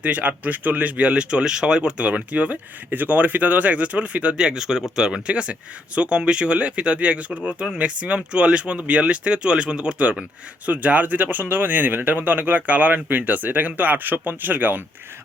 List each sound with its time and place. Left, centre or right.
0.0 s speech: right
4.4 s speech: centre
5.3 s speech: right